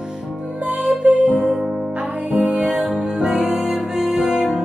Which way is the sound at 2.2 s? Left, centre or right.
Right.